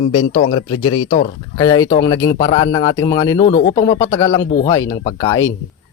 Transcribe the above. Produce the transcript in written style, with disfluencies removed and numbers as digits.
Imbento ang refrigerator. Kaya ito ang naging paraan ng ating mga ninuno upang mapatagal ang buhay ng pagkain.